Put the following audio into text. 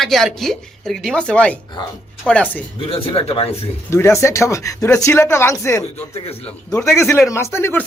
আগে আর কি এর কি ডিম আছে ভাই? হ্যাঁ। কয়টা আছে? দুইটা ছিল, একটা ভাঙছি। দুইটা আছে, একটা দুইটা ছিল, একটা ভাঙছেন। ওই ধরতে গেছিলাম। ধরতে গেছিলেন, মাস্তানি করছেন।